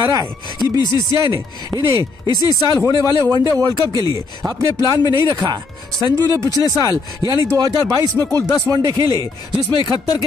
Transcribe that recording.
रहा है कि बीसीसीआई ने इन्हें इसी साल होने वाले one day world cup के लिए अपने प्लान में नहीं रखा। संजू ने पिछले साल यानी 2022 में कुल 10 वनडे खेले, जिसमें 71 के।